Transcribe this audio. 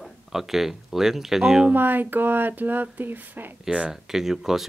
Okay, Lynn, can you? Oh my god, love the effect. Yeah, can you close